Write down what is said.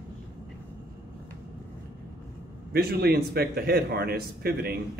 Visually inspect the head harness pivoting